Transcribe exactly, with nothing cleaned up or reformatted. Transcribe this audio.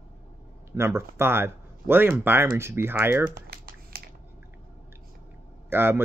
Number five, William Byron should be higher. Um,